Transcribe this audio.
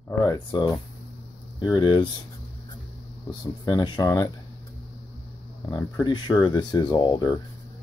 Alright, so here it is with some finish on it. And I'm pretty sure this is alder.